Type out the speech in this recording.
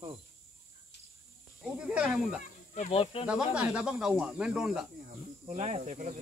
Uti thera he munda. Dabang da, dabang da unga, main don da.